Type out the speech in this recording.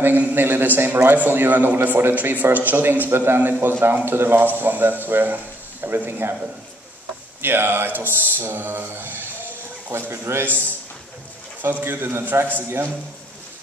Having nearly the same rifle, you and Ole, for the three first shootings, but then it was down to the last one. That's where everything happened. Yeah, it was quite good race. Felt good in the tracks again.